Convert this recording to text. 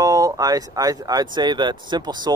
I'd say that Simple Soul.